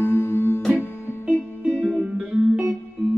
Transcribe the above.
(no speech)